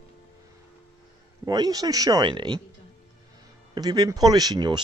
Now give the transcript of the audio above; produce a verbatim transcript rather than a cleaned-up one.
Why are you so shiny? Have you been polishing your